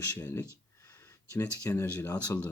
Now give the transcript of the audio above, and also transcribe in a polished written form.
Y'lik kinetik enerjiyle atıldığında.